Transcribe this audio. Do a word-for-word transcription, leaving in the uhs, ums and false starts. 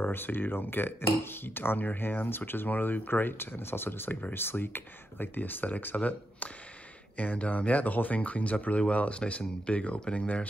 So you don't get any heat on your hands, which is really great. And it's also just like very sleek, like the aesthetics of it. And um, yeah, the whole thing cleans up really well. It's nice and big opening there.